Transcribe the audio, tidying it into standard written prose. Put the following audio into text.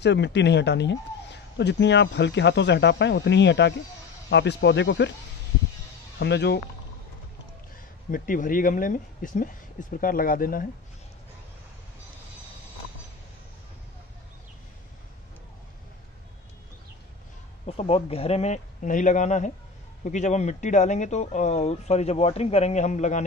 से मिट्टी नहीं हटानी है, तो जितनी आप हल्के हाथों से हटा पाएँ उतनी ही हटा के आप इस पौधे को फिर हमने जो मिट्टी भरी है गमले में इसमें इस प्रकार लगा देना है। दोस्तों बहुत गहरे में नहीं लगाना है, क्योंकि जब हम मिट्टी डालेंगे तो सॉरी जब वाटरिंग करेंगे हम लगाने।